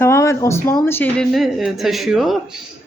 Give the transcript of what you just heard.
Tamamen Osmanlı şeylerini taşıyor.